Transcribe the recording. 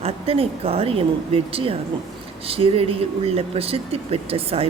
அத்தனை காரியமும் வெற்றியாகும். ஷீரடியில் உள்ள பிரசித்தி பெற்ற சாய்.